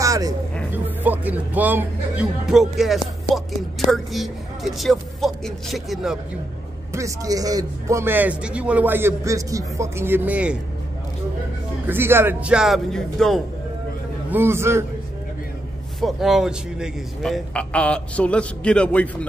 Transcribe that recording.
Got it. You fucking bum. You broke ass fucking turkey. Get your fucking chicken up, you biscuit head bum ass dick. You wonder why your bitch keep fucking your man? Cause he got a job and you don't. Loser. Fuck wrong with you niggas, man. So let's get away from the